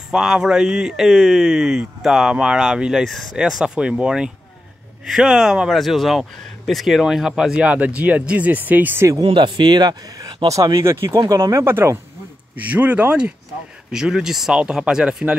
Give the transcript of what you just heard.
Fávaro aí. Eita, maravilha. Essa foi embora, hein? Chama, Brasilzão. Pesqueirão, hein, rapaziada? Dia 16, segunda-feira. Nosso amigo aqui, como que é o nome mesmo, patrão? Júlio. Júlio da onde? Salto. Júlio de Salto, rapaziada.